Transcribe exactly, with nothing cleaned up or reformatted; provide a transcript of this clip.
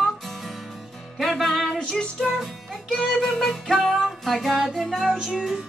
Gotta find a shoe store and give him a call. I got the no shoes.